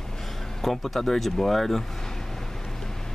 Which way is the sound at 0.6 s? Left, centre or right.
Centre.